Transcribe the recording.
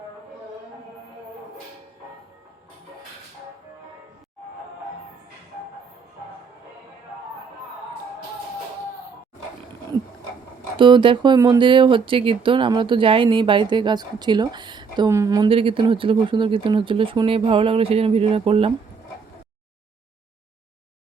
তো দেখো ওই মন্দিরে হচ্ছে কীর্তন, আমরা তো যাইনি, বাড়িতে কাজ ছিল। তো মন্দিরে কীর্তন হচ্ছিলো, খুব সুন্দর কীর্তন হচ্ছিলো, শুনে ভালো লাগলো, সেই জন্য ভিডিওটা করলাম।